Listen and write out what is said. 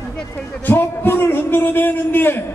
촛불을 흔들어대는데.